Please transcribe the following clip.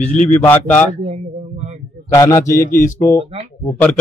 बिजली विभाग का कहना चाहिए कि इसको ऊपर।